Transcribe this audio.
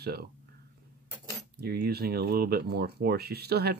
So you're using a little bit more force. You still have